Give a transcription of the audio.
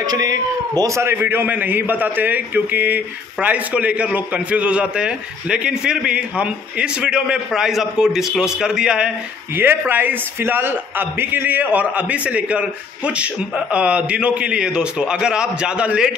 Actually बहुत सारे video में नहीं बताते हैं क्योंकि प्राइस को लेकर लोग कंफ्यूज हो जाते हैं, लेकिन फिर भी हम इस वीडियो में प्राइस आपको डिस्क्लोज कर दिया है। ये प्राइस फिलहाल अभी के लिए और अभी से लेकर कुछ दिनों के लिए दोस्तों, अगर आप ज़्यादा लेट